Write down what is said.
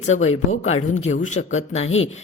वैभव काढून घेऊ शकत नाही.